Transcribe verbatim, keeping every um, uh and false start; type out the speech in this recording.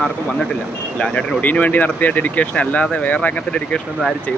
ആർക്കും വന്നിട്ടില്ല. ലാലേട്ടൻ ഒടിയന് വേണ്ടി നടത്തിയ ഡെഡിക്കേഷൻ അല്ലാതെ വേറെ അങ്ങനത്തെ ഡെഡിക്കേഷൻ ഒന്നും ആരും ചെയ്തിട്ടില്ല.